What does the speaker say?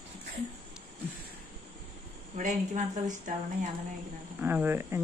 ഇവിടെ എനിക്ക് മാത്രം ഇഷ്ടമാണ്, ഞാൻ തന്നെ കഴിക്കുന്നത്. അതെ.